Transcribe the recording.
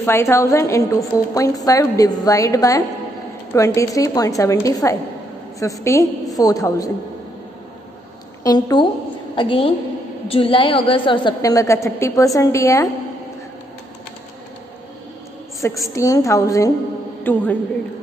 5,000 into 4.5 divide by 23.75, 54,000 into again जुलाई, अगस्त और सितंबर का 30% दिया है, 16,200।